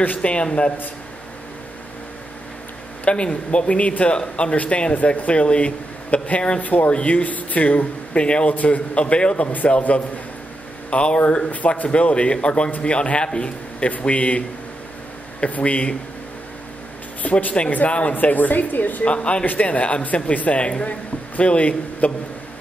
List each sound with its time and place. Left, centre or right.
0.2 s speech: left
3.1 s speech: left
15.4 s speech: left
17.2 s a woman's voice: left
19.1 s speech: left
19.4 s speech: left